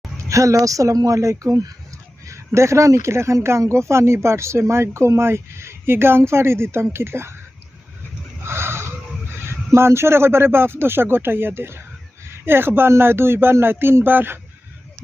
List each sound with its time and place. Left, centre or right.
0.3 s speech: right
2.2 s speech: right
8.4 s a sound: right
9.7 s speech: right